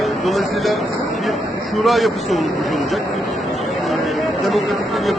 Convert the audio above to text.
Dolayısıyla bir şura yapısı oluşmuş olacak. Demokratik bir yapı.